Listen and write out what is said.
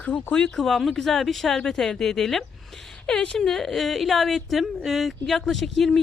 Koyu kıvamlı güzel bir şerbet elde edelim. Evet, şimdi ilave ettim. Yaklaşık 20.